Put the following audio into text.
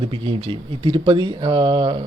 വർദ്ധിപ്പിക്കുകയും ചെയ്യും. ഈ തിരുപ്പതി.